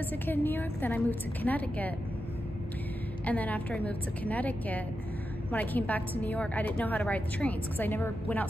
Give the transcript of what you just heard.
Was a kid in New York, then I moved to Connecticut. And then after I moved to Connecticut, when I came back to New York, I didn't know how to ride the trains because I never went.